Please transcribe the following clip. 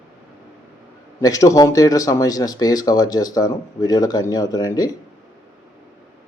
Next home theatre సంబంధించిన space cover చేస్తాను. వీడియోలో కంటిన్యూ అవుతుందండి.